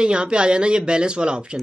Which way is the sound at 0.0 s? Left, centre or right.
Right.